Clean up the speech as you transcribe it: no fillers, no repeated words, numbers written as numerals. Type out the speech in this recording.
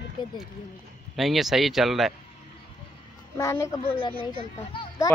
नहीं, ये सही चल रहा है। मैंने कब बोला नहीं चलता।